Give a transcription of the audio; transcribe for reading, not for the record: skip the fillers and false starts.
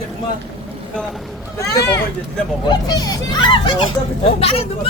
그만. 니네 먹어 이제 니네 먹어. 야, 어차피 나랑 눈.